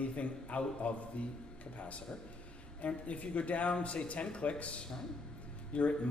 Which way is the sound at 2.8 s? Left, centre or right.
Left.